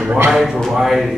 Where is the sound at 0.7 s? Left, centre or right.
Centre.